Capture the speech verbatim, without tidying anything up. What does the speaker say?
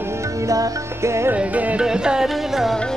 के गिरधर।